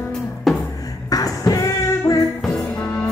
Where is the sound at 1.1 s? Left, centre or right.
Left.